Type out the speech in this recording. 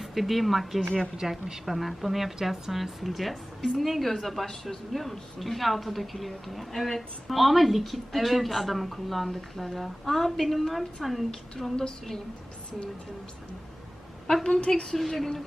İstediğim makyajı yapacakmış bana. Bunu yapacağız, sonra sileceğiz. Biz niye gözle başlıyoruz biliyor musun? Çünkü alta dökülüyor diye. Evet. O ama likitti çünkü adamın kullandıkları. Aa, benim var bir tane likit, dur onu da süreyim. Silmetelim sana. Bak bunu tek sürünce günlük.